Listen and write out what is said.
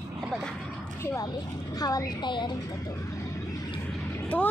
हे बघा, हे वाले, हा वाला तयार होता तो. तो.